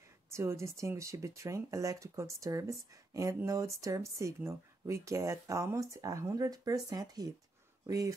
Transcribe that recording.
To distinguish between electrical disturbance and no disturbance signal, we get almost 100% hit. We